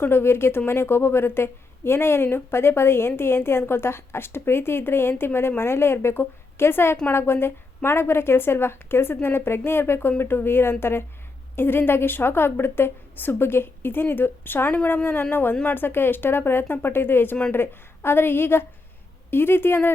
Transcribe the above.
ವೀರ್ಗೆ ತುಂಬಾ ಕೋಪ ಬರುತ್ತೆ. ಏನಯ್ಯ ನೀನು ಪದೇ ಪದೇ ಏಂತಿ ಏಂತಿ ಅಂದ್ಕೊಳ್ತಾ, ಅಷ್ಟು ಪ್ರೀತಿ ಇದ್ದರೆ ಏಂತಿ ಮೇಲೆ ಮನೆಯಲ್ಲೇ ಇರಬೇಕು, ಕೆಲಸ ಯಾಕೆ ಮಾಡೋಕೆ ಬಂದೆ? ಮಾಡೋಕೆ ಬೇರೆ ಕೆಲಸ ಇಲ್ವಾ? ಕೆಲಸದ ಮೇಲೆ ಪ್ರಜ್ಞೆ ಇರಬೇಕು ಅಂದ್ಬಿಟ್ಟು ವೀರ್ ಅಂತಾರೆ. ಇದರಿಂದಾಗಿ ಶಾಕ್ ಆಗಿಬಿಡುತ್ತೆ ಸುಬ್ಬುಗೆ. ಇದೇನಿದು, ಶ್ರಾವಣಿ ಮೇಡಮ್ನ ನನ್ನ ಒಂದು ಮಾಡ್ಸೋಕ್ಕೆ ಎಷ್ಟೆಲ್ಲ ಪ್ರಯತ್ನ ಪಟ್ಟಿದ್ದು ಯಜಮಾನ್ರೆ, ಆದರೆ ಈಗ ಈ ರೀತಿ ಅಂದರೆ.